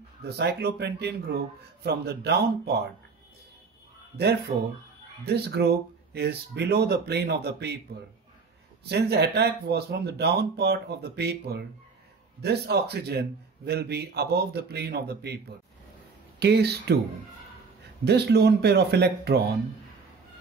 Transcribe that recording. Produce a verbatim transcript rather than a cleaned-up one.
The cyclopentane group from the down part. Therefore, this group is below the plane of the paper. Since the attack was from the down part of the paper, this oxygen will be above the plane of the paper. Case two. This lone pair of electron